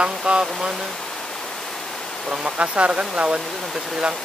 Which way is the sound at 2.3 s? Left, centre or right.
Right.